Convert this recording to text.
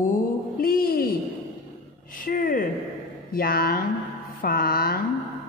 立式洋房。